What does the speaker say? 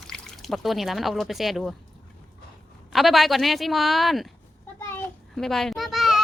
บักตัวนี่แหละมันเอารถไปแช่ดู เอา bye bye ก่อนแน่ซิมอน Bye bye. Bye bye. Bye bye.